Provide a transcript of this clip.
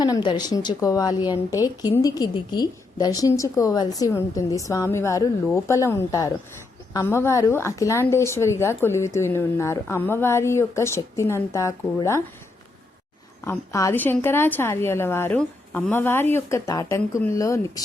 మనం దర్శించుకోవాలి అంటే కిందికి దిగి దర్శించుకోవాల్సి ఉంటుంది. స్వామివారు లోపల ఉంటారు. అమ్మవారు అఖిలాండేశ్వరిగా కొలువుతూ ఉన్నారు. అమ్మవారి యొక్క శక్తినంతా కూడా ఆదిశంకరాచార్యుల వారు అమ్మవారి యొక్క తాటంకంలో.